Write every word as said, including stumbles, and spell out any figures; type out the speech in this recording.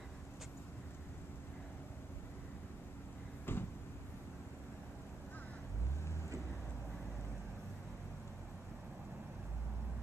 (no speech)